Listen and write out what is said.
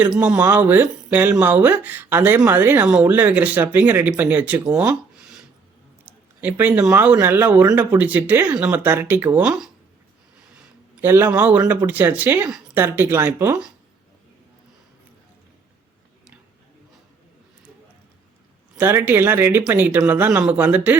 இருக்குமோ மாவு, மேல் மாவு, அதே மாதிரி நம்ம உள்ளே வைக்கிற ஸ்டஃபிங்கை ரெடி பண்ணி வச்சுக்குவோம். இப்போ இந்த மாவு நல்லா உருண்டை பிடிச்சிட்டு நம்ம திரட்டிக்குவோம். எல்லா மாவு உருண்டை பிடிச்சாச்சு, திரட்டிக்கலாம். இப்போது திரட்டி எல்லாம் ரெடி பண்ணிக்கிட்டோம்னா தான் நமக்கு வந்துட்டு.